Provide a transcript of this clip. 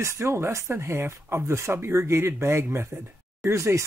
Is still less than half of the subirrigated bag method. Here's a